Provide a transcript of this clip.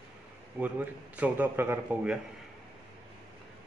उर्वरित 14 प्रकार पाहूया.